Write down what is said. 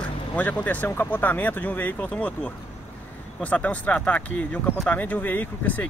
Onde aconteceu um capotamento de um veículo automotor. Constatamos tratar aqui de um capotamento de um veículo que